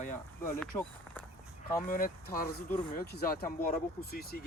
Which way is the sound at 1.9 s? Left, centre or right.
Left.